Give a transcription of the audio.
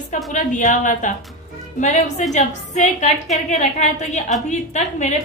इसका पूरा दिया हुआ था। मैंने उसे जब से कट करके रखा है तो ये अभी तक मेरे।